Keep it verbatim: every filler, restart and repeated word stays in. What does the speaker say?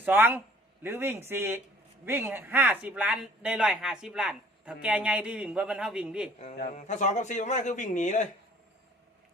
สองหรือวิ่งสี่วิ่งห้าสิบล้านได้ร้อยห้าสิบล้านถ้าแกไงที่วิ่งบ่มันเฮาวิ่งดิ เออถ้าสองกับสี่ประมาณคือวิ่งหนีเลย